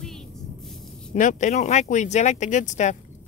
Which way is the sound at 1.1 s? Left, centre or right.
Left.